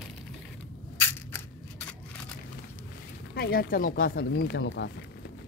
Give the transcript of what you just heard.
はい、なっちゃんのお母さんとみみちゃんのお母さん。